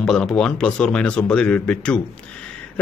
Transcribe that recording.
9ആണ്. അപ്പോൾ 1 plus or minus 9 divide by 2.